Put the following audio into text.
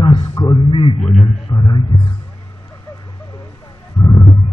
Estás conmigo en el paraíso.